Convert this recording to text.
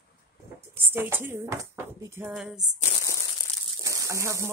Stay tuned because I have more.